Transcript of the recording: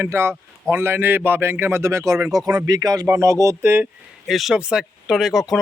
অনলাইনে বা ব্যাংকের মাধ্যমে করবেন। কখনো বিকাশ বা নগদে এসব সেক্টরে কখনো।